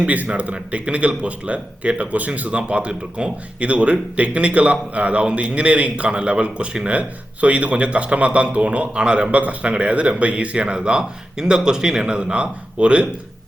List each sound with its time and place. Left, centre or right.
0.0 s a man's voice: right